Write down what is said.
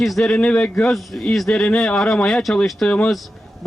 İzlerini ve göz izlerini aramaya çalıştığımız.